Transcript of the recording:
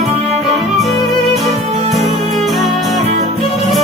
(no speech)